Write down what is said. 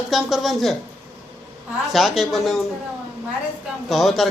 કામ કરવાનું છે? હા. શાક એ બનાવવાનું? મારે જ કામ. તો હવે તારે.